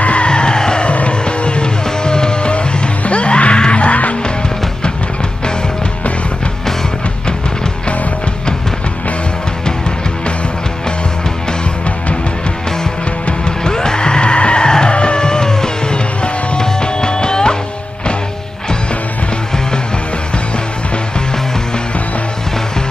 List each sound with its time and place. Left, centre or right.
0.0 s music: left
0.8 s music: left
13.7 s music: centre